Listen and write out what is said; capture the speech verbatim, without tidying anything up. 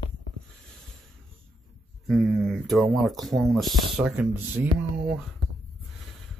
Hmm, do I want to clone a second Zemo?